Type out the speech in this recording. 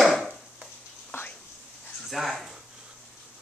Cecay.